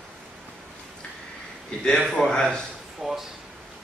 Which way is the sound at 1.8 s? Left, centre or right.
Centre.